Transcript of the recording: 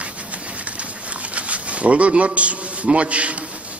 Although not much